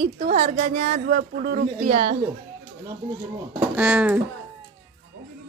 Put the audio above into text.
Itu harganya 20 rupiah. 60 semua. Ah.